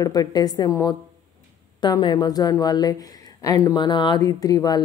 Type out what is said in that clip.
పెట్టేస్తే మొత్తం అమెజాన్ వాళ్ళే అండ్ మన ఆదిత్రి వాళ్ళే.